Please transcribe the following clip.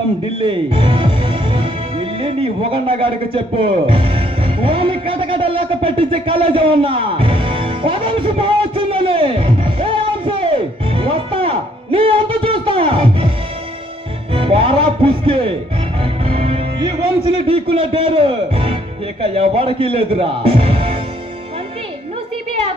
ఢిల్లీ. వెళ్ళి నీ ఉగండ గాడికి చెప్పు, వాడిని కటకట లేక పెట్టించే కాలేజీ ఉన్నా పదంశి వచ్చిందని. ఏ వంశీ, వస్తా, నీ అంత చూస్తా. వారా పుస్కి, ఈ వంశీని ఢీకునే డేరు ఇక ఎవడికి లేదురా. వంశీ, నువ్వు సిబిఐ.